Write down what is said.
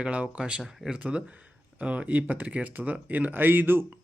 ಅವಕಾಶ ಇರ್ತದೆ, ಈ ಪತ್ರಿಕೆ ಇರ್ತದೆ. ಇನ್ನು 5.